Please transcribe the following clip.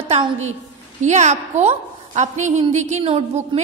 बताऊंगी। ये आपको अपनी हिंदी की नोटबुक में।